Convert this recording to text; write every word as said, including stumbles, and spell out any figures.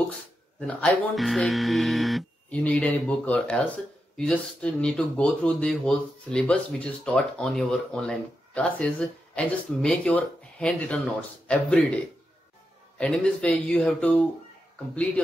Books, then I won't say ki you need any book or else. You just need to go through the whole syllabus which is taught on your online classes and just make your handwritten notes every day. And in this way you have to complete your